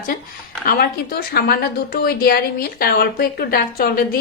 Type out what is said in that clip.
আমার কিন্তু সামান্য দুটো ওই ডেয়ারি মিল্ক আর অল্প একটু ডার্ক চকলেট দিয়ে।